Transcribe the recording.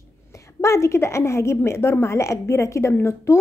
بعد كده أنا هجيب مقدار معلقه كبيرة كده من الثوم.